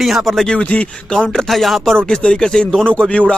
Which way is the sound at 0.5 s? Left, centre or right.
Left.